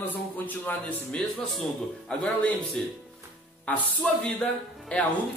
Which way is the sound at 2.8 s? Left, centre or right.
Centre.